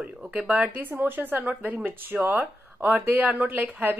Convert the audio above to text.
Okay, but these emotions are not very mature, or they are not like heavy.